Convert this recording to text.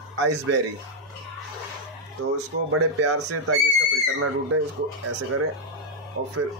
आइसबेरी। तो इसको बड़े प्यार से, ताकि इसका फिल्टर ना टूटे, इसको ऐसे करें और फिर।